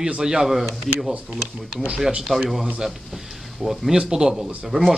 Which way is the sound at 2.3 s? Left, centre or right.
Centre.